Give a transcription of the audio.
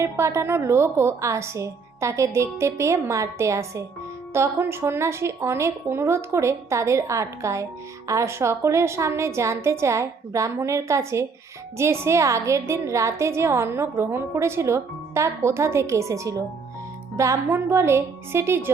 পাঠানো লোকও আসে, তাকে দেখতে পেয়ে মারতে আসে। তখন সন্ন্যাসী অনেক অনুরোধ করে তাদের আটকায় আর সকলের সামনে জানতে চায় ব্রাহ্মণের কাছে যে সে আগের দিন রাতে যে অন্ন গ্রহণ করেছিল তা কোথা থেকে এসেছিল। ব্রাহ্মণ বলে সেটি।